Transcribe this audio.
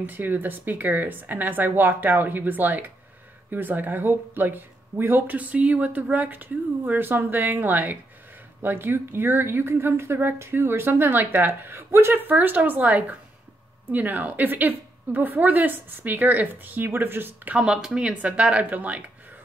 To the speakers, and as I walked out, he was like, I hope, like, we hope to see you at the rec too, or something, like you can come to the rec too, or something like that. Which at first I was like, you know, if before this speaker, if he would have just come up to me and said that, I'd been like,